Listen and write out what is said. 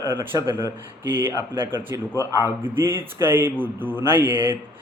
लक्षात आलं की आपल्याकडचे लोक अगदीच काही बुद्धू नाही आहेत.